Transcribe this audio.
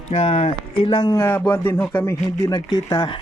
Ilang buwan din ho kami hindi nagkita.